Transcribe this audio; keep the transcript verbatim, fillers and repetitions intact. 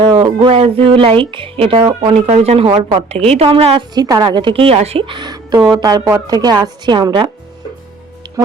Go as you like, এটা অনিকারজন হওয়ার পর থেকেই তো আমরা আসছি, তার আগে থেকেই আসি, তো তারপর থেকে আসছি আমরা।